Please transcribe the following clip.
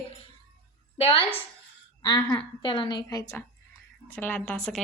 देवांश, हा, त्याला नाही खायचा. चला आता असं काय.